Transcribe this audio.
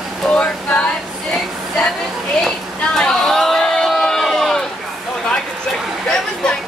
4, 5, 6, 7, 8, 9. Oh! No, 9 consecutive. That was 9.